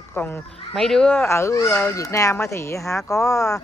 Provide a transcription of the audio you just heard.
Còn mấy đứa ở Việt Nam á thì hả có.